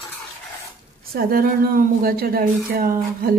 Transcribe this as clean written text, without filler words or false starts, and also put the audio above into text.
साधारण मुगाच्या डाळीच्या.